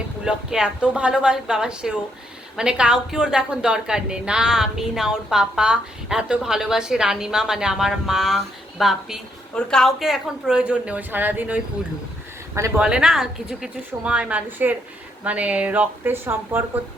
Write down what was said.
পুলককে এত ভালোবাসে ও, মানে কাউকে ওর এখন দরকার নেই, না আমি না ওর পাপা, এত ভালোবাসে রানিমা মানে আমার মা বাপি, ওর কাউকে এখন প্রয়োজন নেই, ও সারাদিন ওই পুলু। মানে বলে না কিছু কিছু সময় মানুষের মানে রক্তের সম্পর্ক।